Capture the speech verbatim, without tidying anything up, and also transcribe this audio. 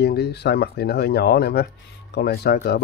Nhiên cái size mặt thì nó hơi nhỏ này em ha. Con này size cỡ.